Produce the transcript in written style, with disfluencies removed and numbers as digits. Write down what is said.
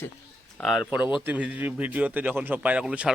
আর পরবর্তী ভিডিওতে যখন সব পায়রাগুলো ছাড়।